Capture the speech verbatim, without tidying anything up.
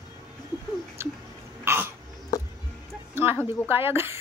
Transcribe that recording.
Ah, hindi ko kaya, guys.